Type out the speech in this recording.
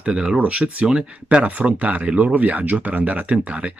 Della loro sezione per affrontare il loro viaggio per andare a tentare.